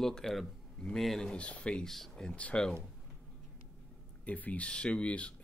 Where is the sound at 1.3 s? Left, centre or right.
Centre.